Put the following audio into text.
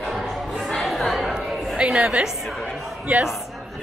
Are you nervous? Yes.